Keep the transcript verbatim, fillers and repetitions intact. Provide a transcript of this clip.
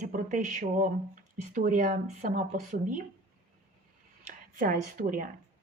Про те, що історія сама по собі, ця історія.